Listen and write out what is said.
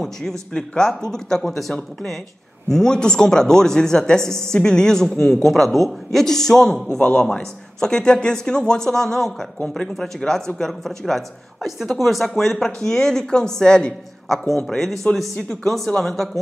Motivo, explicar tudo o que está acontecendo para o cliente. Muitos compradores, eles até se sensibilizam com o comprador e adicionam o valor a mais. Só que aí tem aqueles que não vão adicionar, não, cara. Comprei com frete grátis, eu quero com frete grátis. Aí você tenta conversar com ele para que ele cancele a compra, ele solicite o cancelamento da compra.